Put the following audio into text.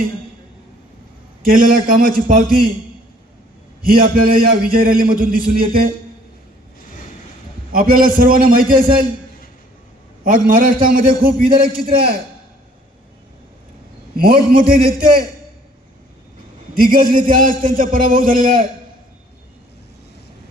केलेल्या कामाची पावती ही आपल्याला या विजय रॅलीमधून दिसून येते. आपल्याला सर्वांना माहिती असेल, आज महाराष्ट्रामध्ये खूप विदारक चित्र आहे. मोठमोठे नेते, दिग्गज नेते आज त्यांचा पराभव झालेला आहे.